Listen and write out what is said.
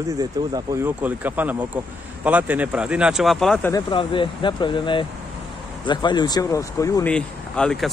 Idete uda po ovim okoli kafanama oko Palate nepravde. Inače, ova Palata nepravde napravljena je zahvaljujući Evropskoj uniji, ali kad